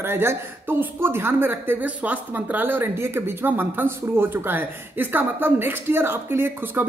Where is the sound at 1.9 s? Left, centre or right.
Right.